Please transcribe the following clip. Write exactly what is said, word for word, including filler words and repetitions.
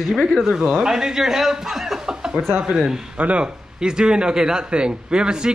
Did you make another vlog? I need your help. What's happening? Oh no, he's doing, okay, that thing. We have a secret.